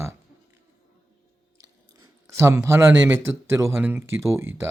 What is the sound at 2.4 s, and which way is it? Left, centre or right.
Speech, right.